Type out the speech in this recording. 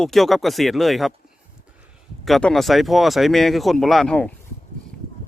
เกี่ยวกับเกษตรเลยครับ ก็ต้องอาศัยพ่ออาศัยแม่คือคนโบราณเฮา